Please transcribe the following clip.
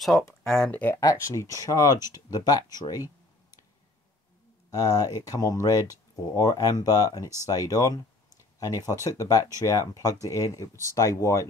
Top, and it actually charged the battery. It come on red or amber and it stayed on. And if I took the battery out and plugged it in, it would stay white.